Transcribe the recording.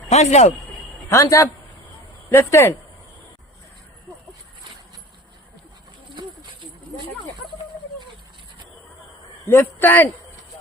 Hands down. Hands up. Left hand. Left hand.